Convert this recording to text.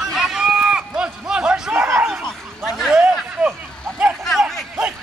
Longe, longe! Vai, João! Valeu! Aperta, aperta!